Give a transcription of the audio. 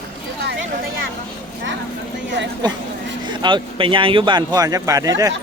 แม่หนูตะยานบ่ เอาไปย่างอยู่บ้านพ่อจักบาทเนี่ยเด้อ